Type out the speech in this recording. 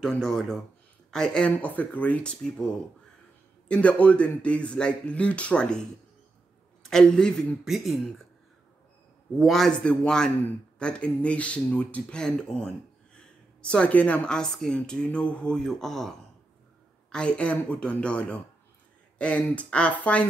Dondolo. I am of a great people. In the olden days, like literally, a living being was the one that a nation would depend on. So again, I'm asking, do you know who you are? I am Dondolo. And I find